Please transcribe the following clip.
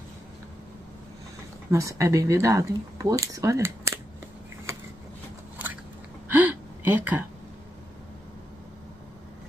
Nossa, é bem vedado, hein? Putz, olha. Eca.